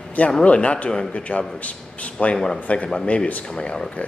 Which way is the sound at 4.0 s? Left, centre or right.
Left.